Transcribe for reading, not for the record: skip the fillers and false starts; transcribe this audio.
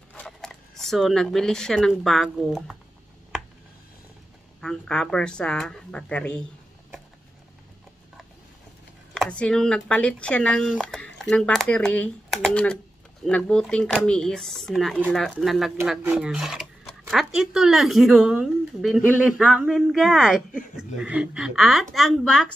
So, nagbili siya ng bago pang cover sa battery. Kasi nung nagpalit siya ng battery, nung nagbuting kami is nalaglag niya. At ito lang yung binili namin, guys. At ang box.